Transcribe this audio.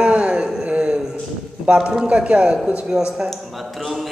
Bathroom का क्या कुछ व्यवस्था है? बाथरूम।